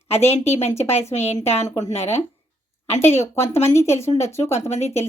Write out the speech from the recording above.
అదేంటి మంచి పాయసం ఏంటా అనుకుంటున్నారా? అంటే కొంతమంది తెలిసి ఉండొచ్చు, కొంతమంది తెలిసి.